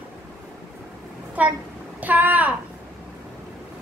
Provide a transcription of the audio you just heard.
ठट्ठा।